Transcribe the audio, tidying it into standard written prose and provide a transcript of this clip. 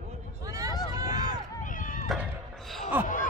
Oh.